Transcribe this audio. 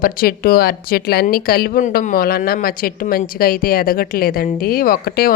కొబ్బరి చెట్టు, అరటి చెట్లు అన్నీ కలిపి ఉండటం మూలన మా చెట్టు మంచిగా అయితే ఎదగట్లేదండి. ఒకటే.